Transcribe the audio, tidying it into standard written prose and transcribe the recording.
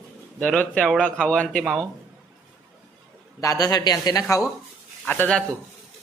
दररोजचा एवढा खाऊ आणते माऊ, दादासाठी आणते ना खाऊ. आता जा तू.